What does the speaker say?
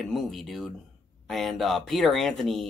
movie, dude. And Peter Anthony.